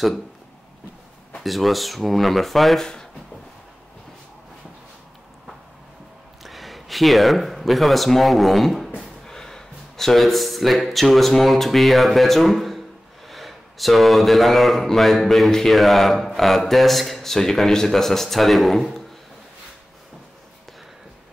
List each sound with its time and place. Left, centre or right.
1.4 s speech: centre
2.8 s speech: centre
6.4 s speech: centre